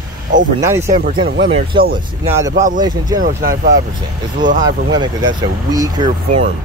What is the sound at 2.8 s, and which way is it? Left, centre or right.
Speech, centre.